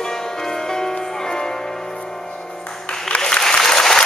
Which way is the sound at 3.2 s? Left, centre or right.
Centre.